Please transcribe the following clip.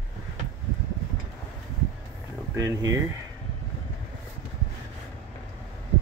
Jump in here.